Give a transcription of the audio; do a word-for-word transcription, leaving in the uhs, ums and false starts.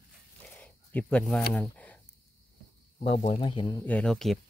พี่เปิ้นว่านั่น บ่าวบอยมาเห็นเอื้อยเราเก็บ